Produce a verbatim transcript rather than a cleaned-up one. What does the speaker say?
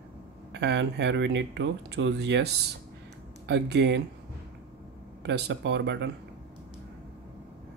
And here we need to choose yes. Again press the power button.